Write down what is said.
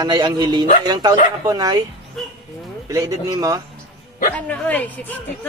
Nanay Angelina, ilang taon ka na po, Nay? Pila edad nimo? Ano oy, 62.